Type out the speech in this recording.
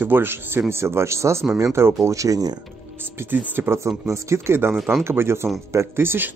Всего лишь 72 часа с момента его получения. С 50% скидкой данный танк обойдется вам в 5000.